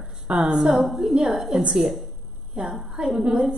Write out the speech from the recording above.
So, yeah, and see it. Yeah. What